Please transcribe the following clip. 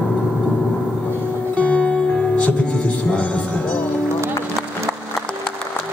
Sa petite histoire à faire.